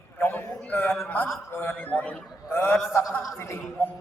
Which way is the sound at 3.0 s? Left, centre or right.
Centre.